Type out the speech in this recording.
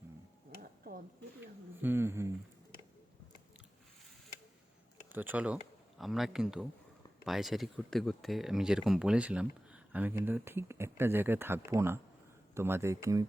হুম হুম। তো চলো, আমরা কিন্তু পায়চারি করতে করতে আমি যেরকম বলেছিলাম, আমি কিন্তু ঠিক একটা জায়গায় থাকবো না, তোমাদেরকে আমি।